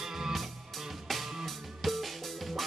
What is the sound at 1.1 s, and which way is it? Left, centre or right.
Music, centre.